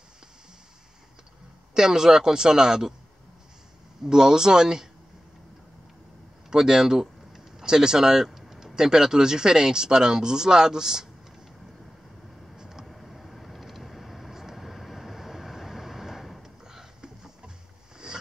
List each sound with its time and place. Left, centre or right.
1.7 s speech: centre
4.0 s speech: centre
6.5 s speech: centre
8.3 s a sound: centre
8.7 s speech: centre
12.5 s vehicle: centre
12.8 s vehicle: centre
16.6 s a sound: centre